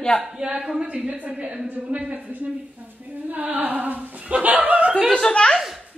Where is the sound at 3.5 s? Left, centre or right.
Right.